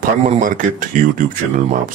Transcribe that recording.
Farmer market YouTube ચેનલમાં આપ.